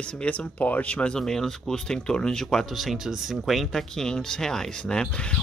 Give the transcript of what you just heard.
Esse mesmo porte, mais ou menos, custa em torno de 450 a 500 reais, né?